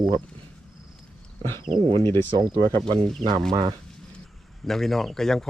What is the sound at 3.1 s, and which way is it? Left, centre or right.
Speech, centre.